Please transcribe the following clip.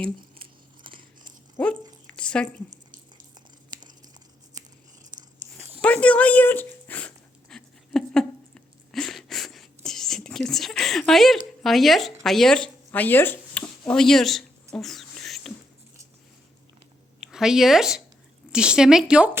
Hop, sakin. Hadi hayır. Dişini götür. Hayır, hayır, hayır, hayır, hayır. Of, düştüm. Hayır. Dişlemek yok.